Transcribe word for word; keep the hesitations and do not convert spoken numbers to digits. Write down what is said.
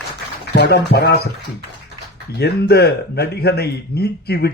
படம் பராசக்தி. எந்த நடிகனை நீக்கிவிட்டு.